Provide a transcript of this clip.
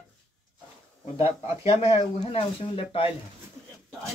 वो अथिया में है, वो है ना, उसी में लेपटाइल है।